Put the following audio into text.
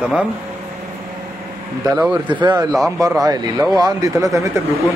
تمام. ده لو ارتفاع العنبر عالي. لو عندي 3 متر بيكون.